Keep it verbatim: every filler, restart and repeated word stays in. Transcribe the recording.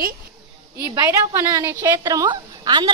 ఈ భైరవకోన అనే క్షేత్రము ఆంధ్ర.